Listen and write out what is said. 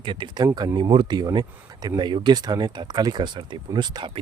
કે તીર્થંકરની મૂર્તિઓને તેમના યોગ્ય સ્થાને તાત્કાલિક અસરથી પુનઃસ્થાપિત.